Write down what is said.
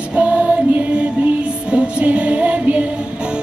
Panie, blisko Ciebie.